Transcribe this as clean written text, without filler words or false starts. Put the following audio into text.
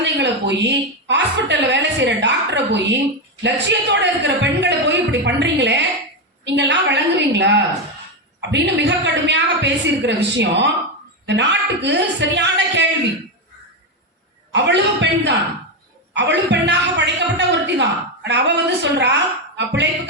குழந்தைங்களை போய், ஹாஸ்பிட்டல்ல வேலை செய்யற டாக்டரை போய், லட்சியத்தோட இருக்கிற பெண்களை போய் இப்படி பண்றீங்களே, நீங்கெல்லாம் வழங்குவீங்களா அப்படின்னு மிக கடுமையாக பேசியிருக்கிற விஷயம் இந்த நாட்டுக்கு சரியான கேள்வி. அவளும் பெண் தான், அவளும் பெண்ணாக படைக்கப்பட்ட ஒருத்தி தான். ஆனா அவ வந்து சொல்றா, நான் பிழைப்பு.